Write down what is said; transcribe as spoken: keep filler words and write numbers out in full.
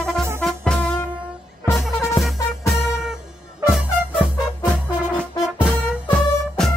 (no speech)